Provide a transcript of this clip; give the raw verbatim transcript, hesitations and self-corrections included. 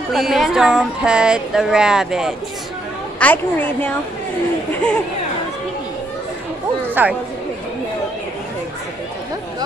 Please don't pet the rabbits. I can read now. Oh, sorry.